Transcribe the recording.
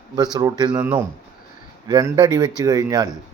Bus റൂട്ടിൽ നിന്നും 2 അടി വെച്ച് കഴിഞ്ഞാൽ.